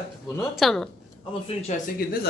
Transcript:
Bunu. Tamam. Ama suyun içerisine girdiğinde.